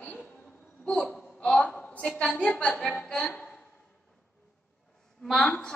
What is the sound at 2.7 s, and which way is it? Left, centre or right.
Speech, centre.